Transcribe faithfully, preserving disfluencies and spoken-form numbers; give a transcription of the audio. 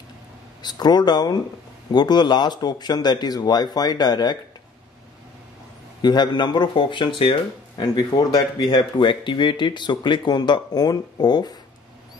Scroll down, go to the last option, that is Wi-Fi Direct. You have a number of options here, and before that we have to activate it. So click on the on off.